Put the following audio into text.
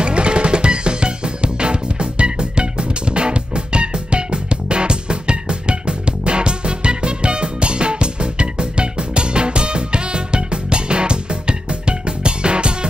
(no speech)